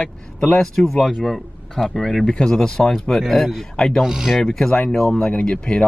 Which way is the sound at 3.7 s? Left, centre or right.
Centre.